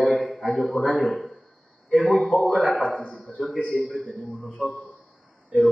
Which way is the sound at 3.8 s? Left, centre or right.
Centre.